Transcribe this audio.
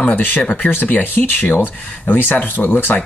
Of the ship appears to be a heat shield. At least that's what it looks like.